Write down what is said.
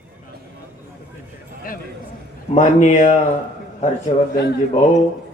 माननीय हर्षवर्धनजी भाऊ.